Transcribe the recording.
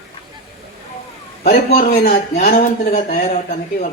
పరిపూర్ణమైన జ్ఞానవంతులుగా తయారవటానికి.